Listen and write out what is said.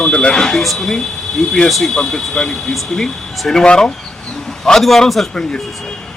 Letter తీసుకుని యూపీఎస్సీకి పంపించడానికి తీసుకుని శనివారం ఆదివారం సస్పెండ్ చేసేసారు.